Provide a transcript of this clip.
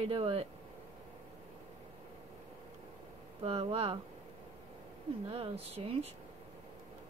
Do it. But wow. That was strange.